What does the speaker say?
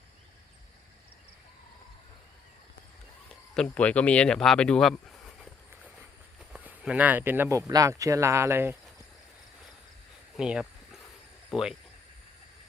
ต้นป่วยก็มีนะเดี๋ยวพาไปดูครับ มันน่าจะเป็นระบบรากเชื้อราอะไร นี่ครับ ป่วย